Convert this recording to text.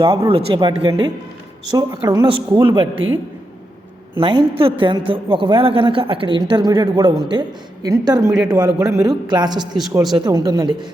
Job rule వచ్చేపాటికండి. So అక్కడ ఉన్న school బట్టి 9th 10th, ఒకవేళ కనుక అక్కడ ఇంటర్మీడియట్ కూడా ఉంటే ఇంటర్మీడియట్ వాళ్ళకు కూడా మీరు క్లాసెస్ తీసుకోవాల్సి అయితే ఉంటుందండి.